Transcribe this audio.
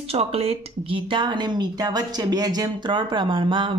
Chocolate Gita અને મીતા વચ્ચે 2:3 પ્રમાણમાં.